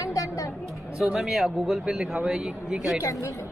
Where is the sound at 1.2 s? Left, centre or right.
Centre.